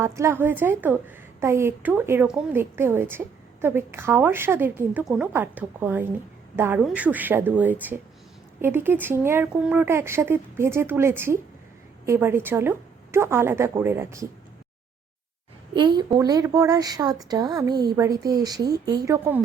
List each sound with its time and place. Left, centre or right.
0.0 s a woman's voice: centre
15.7 s a woman's voice: centre